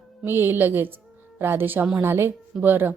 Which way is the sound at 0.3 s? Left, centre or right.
Right.